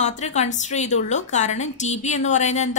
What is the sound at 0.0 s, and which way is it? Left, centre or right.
A woman's voice, left.